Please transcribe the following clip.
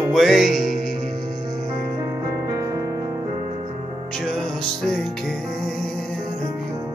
Away, just thinking of you.